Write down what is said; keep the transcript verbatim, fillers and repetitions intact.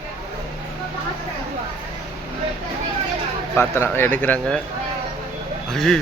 பாத்திரம் எடுக்கிறாங்க. ஐயோ.